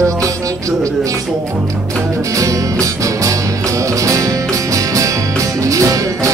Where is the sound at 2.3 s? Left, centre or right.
Right.